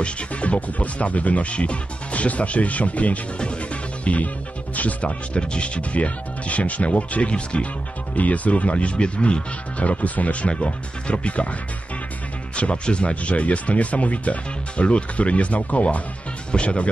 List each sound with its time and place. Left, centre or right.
0.0 s speech: left
4.0 s music: left
4.7 s speech: left
12.5 s speech: left